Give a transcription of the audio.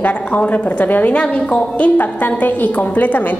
A un repertorio dinámico, impactante y completamente